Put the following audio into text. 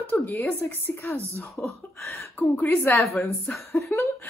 Portuguesa que se casou com Chris Evans. Não,